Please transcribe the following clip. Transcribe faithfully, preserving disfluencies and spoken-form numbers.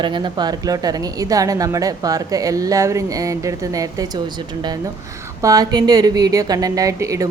ഇറങ്ങുന്ന പാർക്കിലോട്ട് ഇറങ്ങി. ഇതാണ് നമ്മുടെ പാർക്ക്. എല്ലാവരും എന്റെ അടുത്ത് നേരത്തെ ചോദിച്ചിട്ടുണ്ടായിരുന്നു, പാർക്കിന്റെ ഒരു വീഡിയോ കണ്ടൻറ്റായിട്ട് ഇടും.